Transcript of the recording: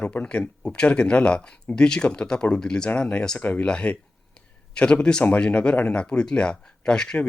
उपचार केंद्राला निधीची कमतरता पडू दिली जाणार नाही, असं कळविलं आहे. छत्रपती संभाजीनगर आणि नागपूर इथल्या राष्ट्रीय.